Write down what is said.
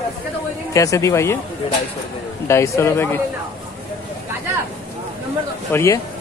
कैसे दी भाई ये? 250 रुपये की। और ये?